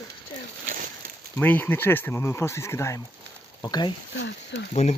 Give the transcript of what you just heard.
Ми їх не чистимо, ми просто їх скидаємо. Окей? Так, все. Бо не